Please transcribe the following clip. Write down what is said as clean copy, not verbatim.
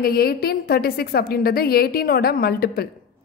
இங்கே 18 36 அப்படின்றது 18ஓட மல்டிபிள்.